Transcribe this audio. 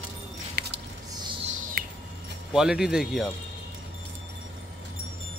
Quality देखिए आप।